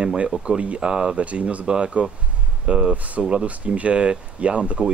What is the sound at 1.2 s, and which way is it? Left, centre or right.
Speech, right.